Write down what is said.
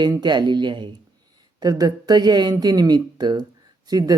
जयंती आलेली आहे. तर दत्त जयंतीनिमित्त श्री.